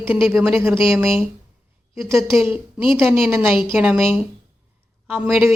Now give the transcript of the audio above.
വിമല ഹൃദയമേ, യുദ്ധത്തിൽ നീ തന്നെ എന്നെ നയിക്കണമേ. അമ്മയുടെ.